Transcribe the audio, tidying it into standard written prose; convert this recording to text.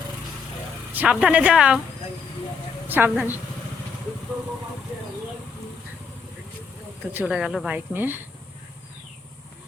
সাবধানে যাও, সাবধানে। তো চলে গেল বাইক নিয়ে।